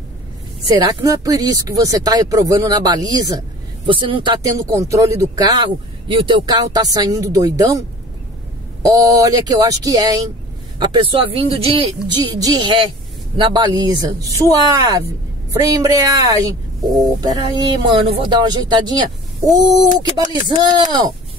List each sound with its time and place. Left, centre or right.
0.7 s speech: centre
8.9 s speech: centre